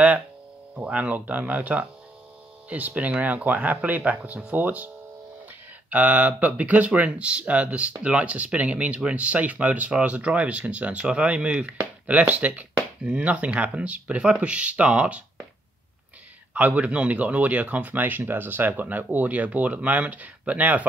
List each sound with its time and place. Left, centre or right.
0.7 s speech: right
16.5 s speech: right